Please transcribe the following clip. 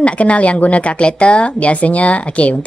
Nak kenal yang guna kalkulator, biasanya okey, untuk